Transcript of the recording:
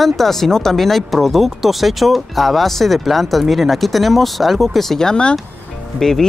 Sino también hay productos hechos a base de plantas. Miren, aquí tenemos algo que se llama bebida.